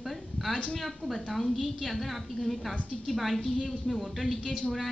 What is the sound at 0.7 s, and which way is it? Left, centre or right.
A woman's voice, centre.